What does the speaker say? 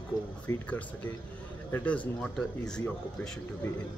को feed कर सके। It is not a easy occupation to be in.